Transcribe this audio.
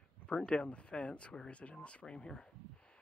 Burnt down the fence. Where is it in this frame here?